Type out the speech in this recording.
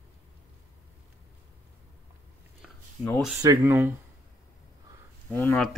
No signal. No nothing.